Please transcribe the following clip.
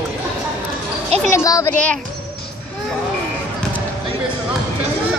They finna go over there.